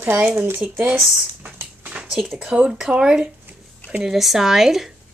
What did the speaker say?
Okay, let me take this, take the code card, put it aside.